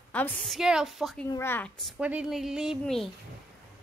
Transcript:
I'm scared of fucking rats. Why didn't they leave me?